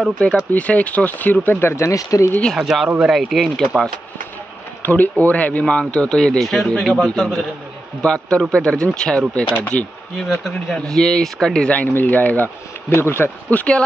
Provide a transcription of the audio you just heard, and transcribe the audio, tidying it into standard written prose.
रुपये का पीस है, 180 रुपये दर्जन। इस तरीके की हज़ारों वैरायटी है इनके पास। थोड़ी और हैवी मांगते हो तो ये देखिए 72 रुपये दर्जन, 6 रुपये का जी। ये इसका डिज़ाइन मिल जाएगा बिल्कुल सर। उसके अलावा।